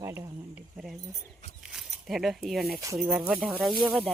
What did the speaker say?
વાઢવા માંડી પડે જો. તેડો ઈયોને થોડી વાર વઢાવરાઈએ બધા.